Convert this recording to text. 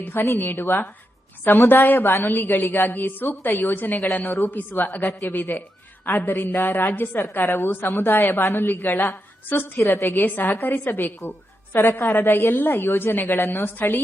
ಧ್ವನಿ ನೀಡುವ ಸಮುದಾಯ ಬಾನುಲಿಗಳಿಗಾಗಿ ಸೂಕ್ತ ಯೋಜನೆಗಳನ್ನು ರೂಪಿಸುವ ಅಗತ್ಯವಿದೆ. ಆದ್ದರಿಂದ ರಾಜ್ಯ ಸರ್ಕಾರವು ಸಮುದಾಯ ಬಾನುಲಿಗಳ ಸುಸ್ಥಿರತೆಗೆ ಸಹಕರಿಸಬೇಕು. ಸರಕಾರದ ಎಲ್ಲ ಯೋಜನೆಗಳನ್ನು ಸ್ಥಳೀಯ.